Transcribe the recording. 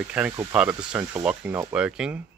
Mechanical part of the central locking not working.